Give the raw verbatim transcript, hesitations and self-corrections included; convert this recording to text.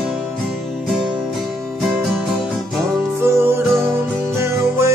One foot on the narrow way.